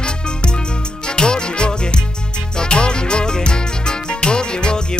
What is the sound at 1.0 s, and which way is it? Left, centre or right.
Music, left.